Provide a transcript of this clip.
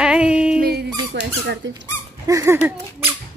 मेरी दीदी को ऐसे करती।